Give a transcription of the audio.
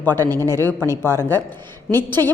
வழிபாட்டை நீங்கள் நிறைவு பண்ணி பாருங்கள். நிச்சயம்.